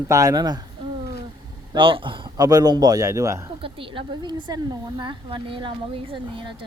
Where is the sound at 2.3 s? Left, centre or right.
Right.